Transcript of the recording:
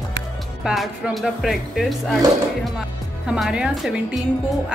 Back from the practice. Actually हमारे यहाँ 17 को।